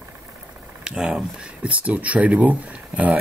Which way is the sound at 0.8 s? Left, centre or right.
Centre.